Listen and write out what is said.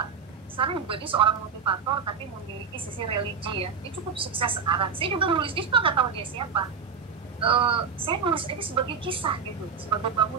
Sekarang juga dia seorang motivator tapi memiliki sisi religi ya. Dia cukup sukses sekarang. Saya juga nulis, dia juga nggak tahu dia siapa. Saya nulis aja sebagai kisah gitu, sebagai bangun.